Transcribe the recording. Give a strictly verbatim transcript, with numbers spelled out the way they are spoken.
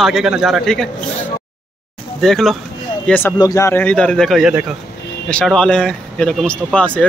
आगे का नज़ारा, ठीक है। देख लो ये सब लोग जा रहे हैं इधर, देखो ये देखो ये शर्ट वाले हैं, ये देखो मुस्तफ़ा से।